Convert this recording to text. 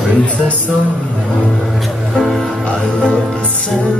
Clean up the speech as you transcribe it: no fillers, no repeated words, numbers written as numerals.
Princess Aurora, I love the